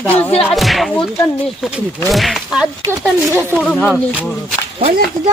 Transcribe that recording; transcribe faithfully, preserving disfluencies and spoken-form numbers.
આજ તો હું તને નહીં છોડું. આજ તો તને નહીં છોડું, હું નહીં છોડું. ભલે.